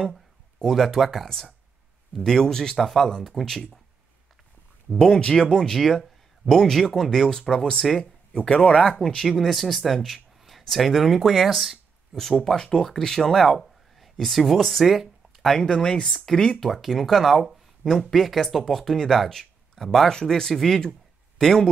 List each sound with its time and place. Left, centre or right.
0.0 s speech: centre
2.8 s speech: centre
4.9 s speech: centre
8.0 s speech: left
9.0 s speech: centre
12.4 s speech: centre
15.6 s speech: centre
16.5 s speech: centre